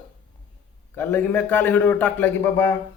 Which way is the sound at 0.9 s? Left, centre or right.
Centre.